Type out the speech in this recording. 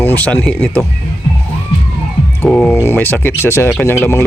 Sanhi nito. Kung may sakit siya sa kanyang lamang.